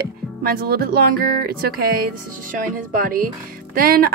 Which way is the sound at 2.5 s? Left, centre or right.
Right.